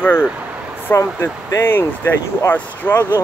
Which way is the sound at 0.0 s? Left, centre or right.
Left.